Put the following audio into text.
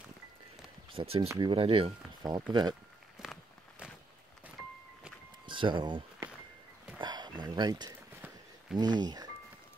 So that seems to be what I do. I fall at the vet. So, my right knee.